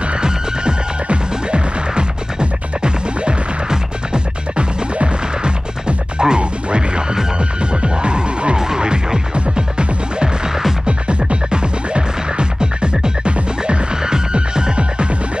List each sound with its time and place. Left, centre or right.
1.0 s music: right
4.6 s music: right
8.5 s music: right
10.9 s music: right